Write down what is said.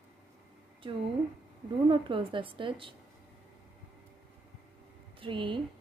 2, do not close the stitch, 3.